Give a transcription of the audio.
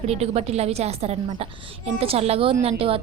ఇక్కడ ఇటుక బట్టీలు అవి చేస్తారనమాట. ఎంత చల్లగా ఉందంటే.